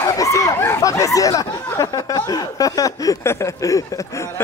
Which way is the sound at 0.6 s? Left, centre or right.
Left.